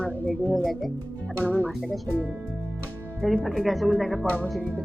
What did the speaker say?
Ready হয়ে গেছে। এখন আমি মাছটাকে সরিয়ে নেব। এরই ফাঁকে গ্যাসের মধ্যে একটা কড়া বসিয়ে দিয়েছি।